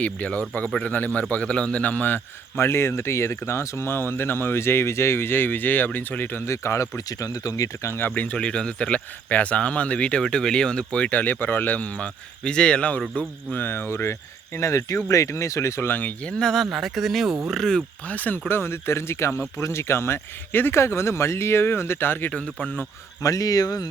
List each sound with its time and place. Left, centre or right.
0.0 s speech: left
2.6 s speech: left
6.4 s speech: left
8.0 s speech: left
8.4 s speech: centre
13.1 s speech: left
15.9 s speech: left
16.2 s speech: centre
16.6 s speech: centre
18.0 s speech: left
22.3 s speech: centre
23.2 s speech: left